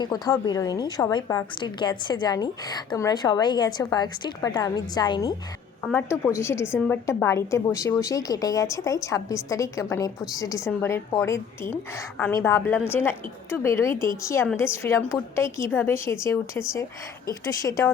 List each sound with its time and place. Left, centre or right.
0.0 s a woman's voice: centre
5.8 s a woman's voice: centre